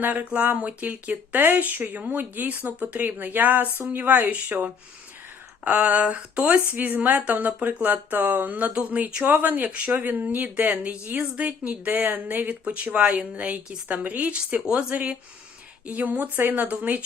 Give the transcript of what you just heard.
На рекламу тільки те, що йому дійсно потрібно. Я сумніваюся, що хтось візьме там, наприклад, надувний човен, якщо він ніде не їздить, ніде не відпочиває на якійсь там річці, озері, і йому цей надувний